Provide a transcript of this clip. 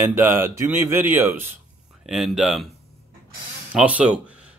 And do me videos. And also,